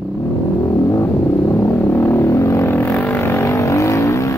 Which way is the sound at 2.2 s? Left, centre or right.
Left.